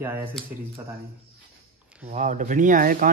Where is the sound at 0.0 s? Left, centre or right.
Centre.